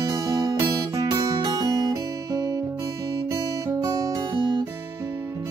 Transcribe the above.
(no speech)